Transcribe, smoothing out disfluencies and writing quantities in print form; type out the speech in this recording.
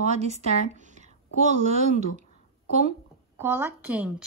Pode estar colando com cola quente.